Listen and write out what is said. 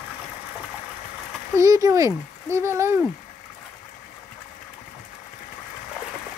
What are you doing? Leave it alone.